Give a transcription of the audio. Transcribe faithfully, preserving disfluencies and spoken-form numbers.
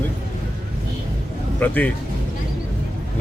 ప్రతి.